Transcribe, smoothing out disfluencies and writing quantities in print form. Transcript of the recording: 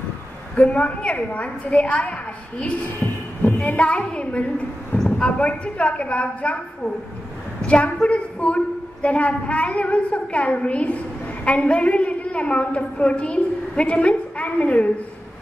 Good morning everyone. Today I, Ashish, and I, Hemant, are going to talk about junk food. Junk food is food that have high levels of calories and very little amount of proteins, vitamins and minerals.